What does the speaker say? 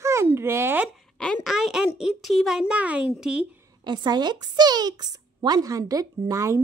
100, NINETY 90, SIX 6, 196.